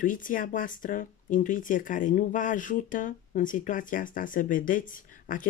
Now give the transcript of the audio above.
Intuiția voastră, intuiție care nu vă ajută în situația asta să vedeți acest